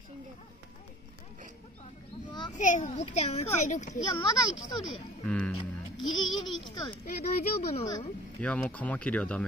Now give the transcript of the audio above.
セーフ、僕ちゃんは茶色くて。いや、まだ生きとるよ。うん。ギリギリ生きとる。え、大丈夫なの？いや、もうカマキリはダメ。